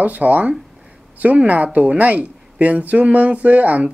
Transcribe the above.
22။ ၸုမ်းၼႃႇတူဝ်ႇၼႆႉ ပဵၼ်ၸုမ်းမိူင်းၸိူဝ်းဢမ်ႇ